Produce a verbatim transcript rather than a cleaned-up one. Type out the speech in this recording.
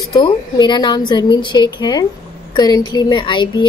दोस्तों, मेरा नाम जरमीन शेख है। करंटली मैं आई बी।